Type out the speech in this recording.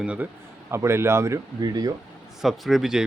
അപ്പോൾ എല്ലാവരും video subscribe ചെയ്യുക.